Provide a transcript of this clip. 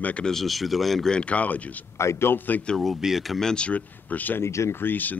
Mechanisms through the land grant colleges. I don't think there will be a commensurate percentage increase in